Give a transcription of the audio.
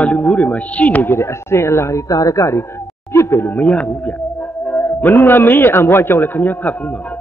လူမျိုးတွေမှာရှိနေခဲ့တဲ့အစင်အလာတွေတာရကတွေပြစ်ပယ်လို့မရဘူးဗျ။မနူဟာမင်းရဲ့အံဘွားကြောင့်လည်းခင်ဗျားဖတ်ဘူးမှာ။